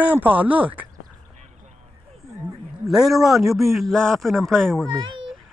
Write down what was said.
Grandpa, look. Later on, you'll be laughing and playing with me.